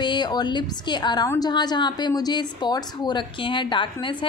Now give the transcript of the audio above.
पे और लिप्स के अराउंड जहाँ जहाँ पे मुझे स्पॉट्स हो रखे हैं, डार्कनेस है।